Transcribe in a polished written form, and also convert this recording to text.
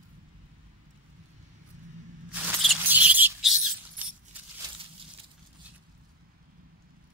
(no speech)